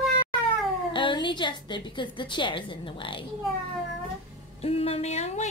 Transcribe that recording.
Wow. Only just though, because the chair's in the way. Yeah. Mummy, I'm waiting.